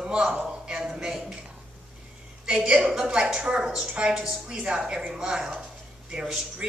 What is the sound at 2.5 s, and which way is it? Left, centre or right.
A woman's voice, right.